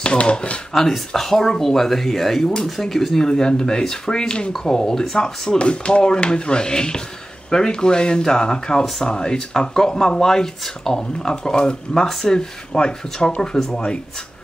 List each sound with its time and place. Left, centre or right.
0.0 s speech: left
0.7 s speech: centre